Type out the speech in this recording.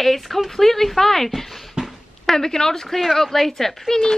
It's completely fine. And we can all just clear it up later. Prini,